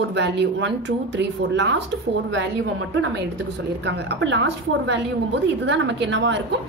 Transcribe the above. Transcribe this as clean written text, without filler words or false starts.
Value 1 2 3 4 last 4 வேல்யூவை மட்டும் நம்ம எடுத்துக்க சொல்லியிருக்காங்க. அப்போ லாஸ்ட் 4 வேல்யூங்கும் போது இதுதான் நமக்கு என்னவா இருக்கும்?